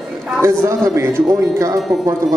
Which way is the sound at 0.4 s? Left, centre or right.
Right.